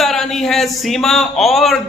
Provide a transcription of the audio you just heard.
रानी है सीमा और।